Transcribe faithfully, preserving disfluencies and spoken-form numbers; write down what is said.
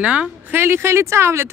ხელი ხელი წაავლეთ.